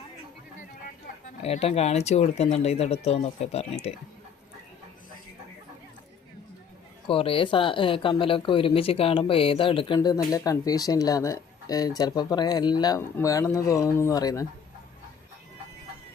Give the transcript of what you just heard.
ഏട്ടൻ കാണിച്ചു കൊടുക്കുന്നുണ്ട് ഇതെടുത്തോന്നൊക്കെ പറഞ്ഞിട്ട്. കുറേ കമ്മലൊക്കെ ഒരുമിച്ച് കാണുമ്പോൾ ഏതാ എടുക്കേണ്ടതെന്നുള്ള കൺഫ്യൂഷനിലാണ്. ചിലപ്പോൾ പറയാം എല്ലാം വേണമെന്ന് തോന്നുന്നു പറയുന്നത്.